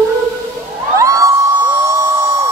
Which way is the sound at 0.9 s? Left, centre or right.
Right.